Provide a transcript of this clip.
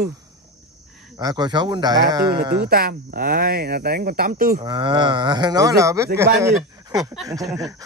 À, con số quýnh đề. 34 là tứ tam. Đấy, là đánh con 84. À, nói là biết. Dịch 3 nhịp.